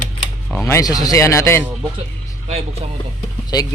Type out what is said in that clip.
O, ngayon sususian natin. Buksan, tayo, buksan mo to. Sa.